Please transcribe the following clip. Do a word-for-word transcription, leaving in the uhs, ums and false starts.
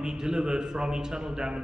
Be delivered from eternal damnation.